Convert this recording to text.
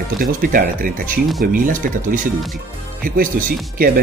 Poteva ospitare 35.000 spettatori seduti. E questo sì che è ben